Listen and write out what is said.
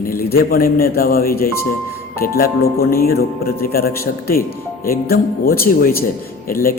એને લીધે પણ એમને તાવ આવી જાય છે. કેટલાક લોકોની રોગપ્રતિકારક શક્તિ એકદમ ઓછી હોય છે, એટલે.